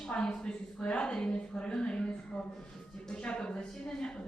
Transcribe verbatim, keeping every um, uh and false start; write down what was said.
Шпанівської сільської ради Рівненського району Рівненської області. Початок засідання.